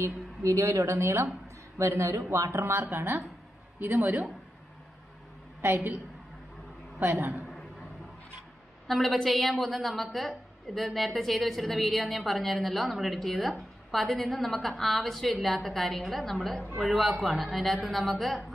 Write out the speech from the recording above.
വീഡിയോയിലുടനീളം വരുന്ന ഒരു വാട്ടർമാർക്കാണ്. ഇതും ഒരു ടൈറ്റിൽ ഫയലാണ്. നമ്മളിപ്പോൾ ചെയ്യാൻ പോകുന്നത്, നമുക്ക് ഇത് നേരത്തെ ചെയ്ത് വെച്ചിരുന്ന വീഡിയോ എന്ന് ഞാൻ പറഞ്ഞായിരുന്നല്ലോ, നമ്മൾ എഡിറ്റ് ചെയ്ത്. അപ്പോൾ അതിൽ നിന്ന് നമുക്ക് ആവശ്യമില്ലാത്ത കാര്യങ്ങൾ നമ്മൾ ഒഴിവാക്കുവാണ്. അതിന്റെ അകത്ത് നമുക്ക്